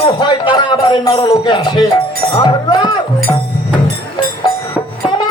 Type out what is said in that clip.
হয় তারা আবার নরলোকে আসে।